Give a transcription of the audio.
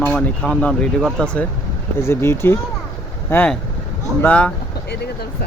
মামানি খাওয়ান দাওয়ান রেডি করতেছে। এই যে বিউটি, হ্যাঁ আমরা। এদিকে।